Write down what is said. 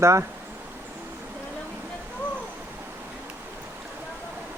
Ta. Lalamig na to.